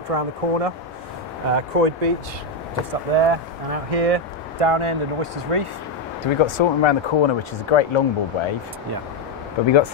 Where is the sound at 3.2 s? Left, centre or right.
Right.